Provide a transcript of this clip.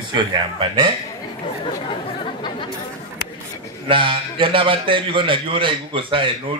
Sio Nyambane. Na yanabatebi go nario oraigu gosae.